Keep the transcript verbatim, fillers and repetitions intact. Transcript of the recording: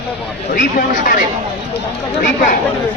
Ripon Soren, Ripon.